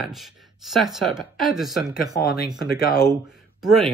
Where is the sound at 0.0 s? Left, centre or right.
Centre.